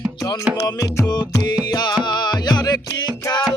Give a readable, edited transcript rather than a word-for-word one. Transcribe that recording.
জন্ম মৃত্যু দিয়া আরে কি খেলা।